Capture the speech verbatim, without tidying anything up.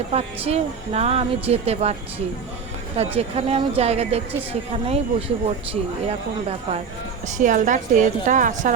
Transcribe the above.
পাচ্ছি না আমি যেতে পারছি। তা যেখানে আমি জায়গা দেখছি সেখানেই বসে পড়ছি, এরকম ব্যাপার। শিয়ালদা ট্রেনটা আসার।